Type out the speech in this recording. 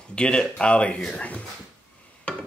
Get it out of here.